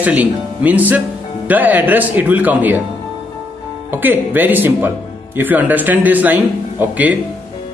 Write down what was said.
Link means the address, it will come here. Okay, very simple. If you understand this line, okay.